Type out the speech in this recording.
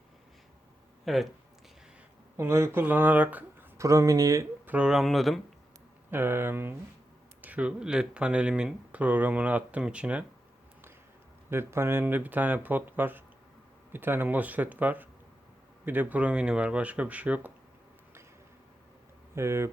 Evet. Uno'yu kullanarak Pro Mini'yi programladım. Şu LED panelimin programını attım içine. LED panelimde bir tane pot var. Bir tane MOSFET var. Bir de Pro Mini var. Başka bir şey yok.